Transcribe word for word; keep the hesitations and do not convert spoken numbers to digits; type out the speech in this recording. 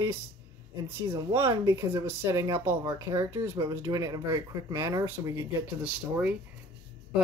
In season one because it was setting up all of our characters, but it was doing it in a very quick manner so we could get to the story.